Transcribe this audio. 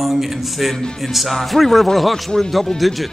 And thin inside. Three Riverhawks were in double digits.